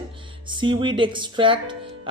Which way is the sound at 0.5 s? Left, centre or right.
Right.